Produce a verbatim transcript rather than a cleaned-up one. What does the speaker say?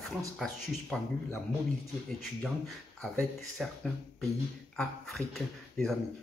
France a suspendu la mobilité étudiante avec certains pays africains, les amis.